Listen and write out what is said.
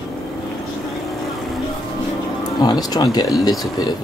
Alright, let's try and get a little bit of